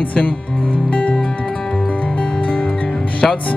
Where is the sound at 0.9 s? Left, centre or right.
Left.